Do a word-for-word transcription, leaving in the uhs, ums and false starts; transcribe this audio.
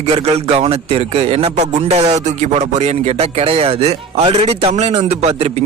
ரசிகர்கள் கவனத்திற்கு. என்னப்பா குண்டா ஏதாவது தூக்கி போட போறியேன்னு கேட்டா கிடையாது. ஆல்ரெடி தமிழன் வந்து பார்த்திருப்பீங்க.